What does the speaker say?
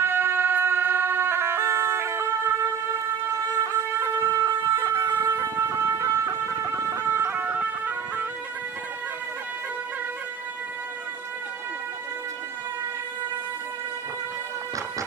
(no speech)